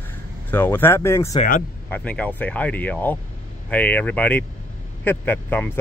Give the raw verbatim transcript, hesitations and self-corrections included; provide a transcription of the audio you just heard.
So with that being said, I think I'll say hi to y'all. Hey, everybody, hit that thumbs up.